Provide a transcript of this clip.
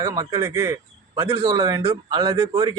மக்களுக்கு பதில் சொல்ல வேண்டும் அல்லது கோரிக்கை.